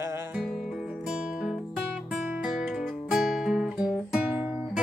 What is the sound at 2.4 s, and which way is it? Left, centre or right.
Music, centre.